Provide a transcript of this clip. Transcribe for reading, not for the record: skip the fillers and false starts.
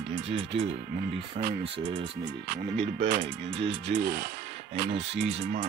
And just do it. Wanna be famous ass niggas. Wanna get a bag and just do it. Ain't no season my.